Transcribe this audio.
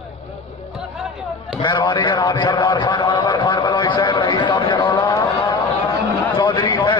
मेहरबानी जनाब सरदार खान मुनव्वर खान बलोच साहब, रईस साहब जरोला, चौधरी।